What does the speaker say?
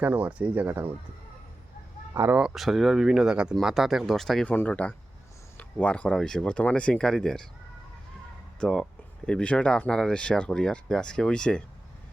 কেন মারছে এই জায়গাটার মধ্যে, আরও শরীরের বিভিন্ন জায়গাতে মাথাতে 10 থেকে 15টা ওয়ার করা হয়েছে বর্তমানে সিঙ্কারিদের। তো এই বিষয়টা আপনারা শেয়ার করি। আর আজকে হয়েছে।